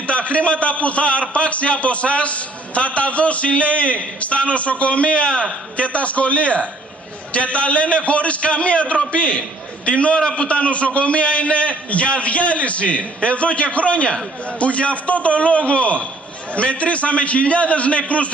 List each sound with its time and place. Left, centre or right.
0.0 s a man's voice: left